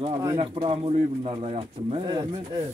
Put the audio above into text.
Aynen. Dönek bırakmalığı bunlar da yaptım ben. Evet, evet.